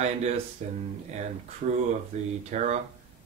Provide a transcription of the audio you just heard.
Scientists and crew of the Terra.